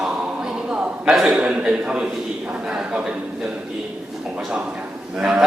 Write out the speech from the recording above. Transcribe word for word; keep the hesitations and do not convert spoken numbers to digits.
อย่างที่บอก Matrix เป็นเป็นภาพยนตร์ที่ดีครับนะก็เป็นเรื่องที่ผมก็ชอบเหมือนกัน นะ